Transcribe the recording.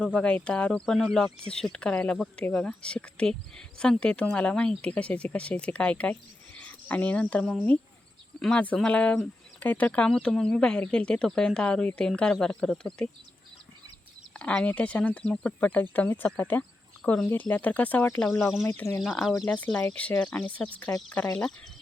बघा इथं आरू पण व्लॉगचं शूट करायला बघते बघा, शिकते, सांगते तुम्हाला माहिती कशाची कशाची काय काय. आणि नंतर मग मी माझं मला काहीतरी काम होतं म्हणून मी बाहेर गेलते, तोपर्यंत आरू इथे येऊन कारभार करत होते. आणि त्याच्यानंतर मग पटपट इथं मी चपात्या करून घेतल्या. तर कसा वाटला व्लॉग मैत्रिणींना? आवडल्यास लाईक, शेअर आणि सबस्क्राईब करायला.